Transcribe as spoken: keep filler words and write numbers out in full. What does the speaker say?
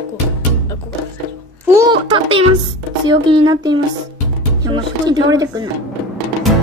こう、あ、ここが最初。おお、立っています。強気になっています。でもこっちに倒れてくんな。